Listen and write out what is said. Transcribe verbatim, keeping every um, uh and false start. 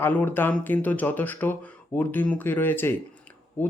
আলুর দাম কিন্তু যথেষ্ট ঊর্ধ্বমুখী রয়েছে।